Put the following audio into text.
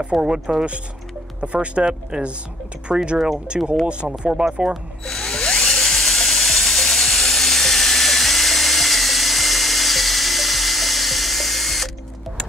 Wood post. The first step is to pre-drill two holes on the 4x4.